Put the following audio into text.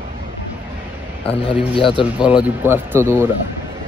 Hanno rinviato il volo di un quarto d'ora.